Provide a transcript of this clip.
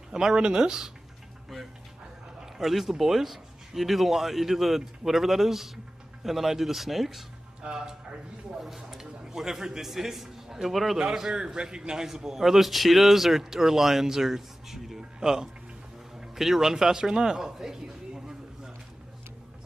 Am I running this? Where? Are these the boys? You do the whatever that is, and then I do the snakes? Are these Whatever this is? Yeah, what are those? Not a very recognizable. Are those cheetahs or lions or? Cheetah. Oh. Can you run faster than that? Oh, thank you. 100%.